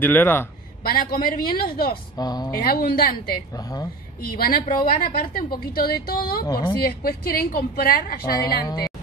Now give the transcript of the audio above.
Dilera. Van a comer bien los dos. Ah. Es abundante. Ajá. Y van a probar aparte un poquito de todo por si después quieren comprar allá adelante.